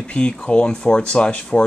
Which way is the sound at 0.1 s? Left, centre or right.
Left.